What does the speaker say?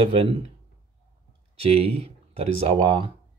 7j, that is our